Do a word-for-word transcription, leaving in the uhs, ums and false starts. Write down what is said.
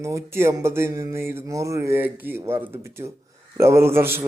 നൂറ്റി അമ്പതിൽ നിന്ന് ഇരുന്നൂറ് രൂപയാക്കി വർദ്ധിപ്പിച്ചു. റബ്ബർ കർഷകർ.